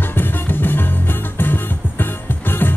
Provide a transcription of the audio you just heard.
(no speech)